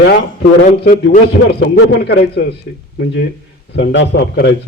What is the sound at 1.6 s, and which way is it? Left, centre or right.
A man's voice, left.